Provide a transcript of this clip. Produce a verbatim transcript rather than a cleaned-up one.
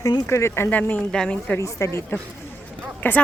Ang kulit. Ang daming daming turista dito. Kasama